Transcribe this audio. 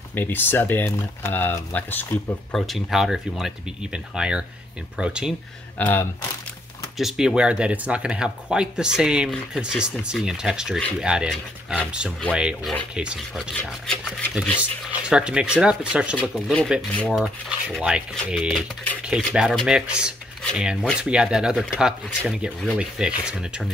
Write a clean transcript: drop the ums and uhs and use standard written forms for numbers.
Maybe sub in like a scoop of protein powder if you want it to be even higher in protein. Just be aware that it's not going to have quite the same consistency and texture if you add in some whey or casein protein powder. Then you start to mix it up, it starts to look a little bit more like a cake batter mix. And once we add that other cup, it's going to get really thick. It's going to turn